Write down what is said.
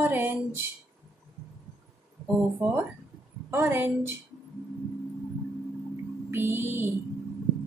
Orange. O for orange. P.